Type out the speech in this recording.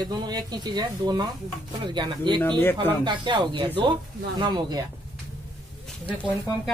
ये दोनों एक ही चीज है, दो नाम, समझ गया ना, एक ही फलन का क्या हो गया, दो नाम हो गया। देखो इनको हम क्या।